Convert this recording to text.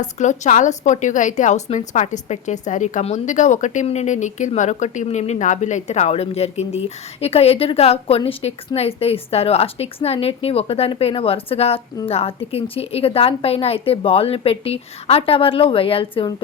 టాస్క్లో చాలా స్పోర్టివ్గా అయితే house mates participate చేశారు. ఇక ముందుగా ఒక టీం నుండి నిఖిల్, మరొక టీం నుండి నాబిల్ అయితే రావడం జరిగింది. ఇక ఎదురుగా కొన్ని స్టిక్స్ని అయితే ఇస్తారు. ఆ స్టిక్స్ అన్నిటిని ఒకదానిపైన వరుసగా అతికించి ఇక దానిపైన అయితే బాల్ని పెట్టి ఆ టవర్లో వేయాల్సి ఉంటుంది.